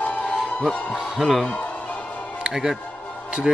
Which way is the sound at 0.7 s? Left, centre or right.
Centre.